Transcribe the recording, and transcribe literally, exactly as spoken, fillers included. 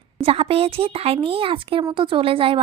যা পেয়েছি তাই নিয়েই আজকের মতো চলে যাই।